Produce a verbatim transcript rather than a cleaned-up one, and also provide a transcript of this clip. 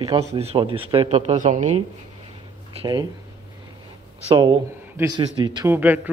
Because this is for display purpose only. Okay, so this is the two bedroom.